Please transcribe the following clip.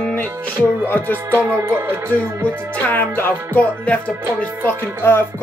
It true, I just don't know what to do with the time that I've got left upon this fucking earth.